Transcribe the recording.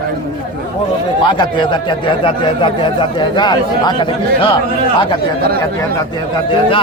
পাকা 2000 টাকা, 2000, 2000, 2000, 2000, পাকা 2100, পাকা 2000 টাকা, 2000, 2000, 2000।